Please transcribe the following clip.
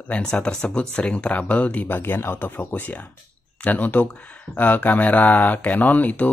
lensa tersebut sering trouble di bagian autofocus ya. Dan untuk kamera Canon itu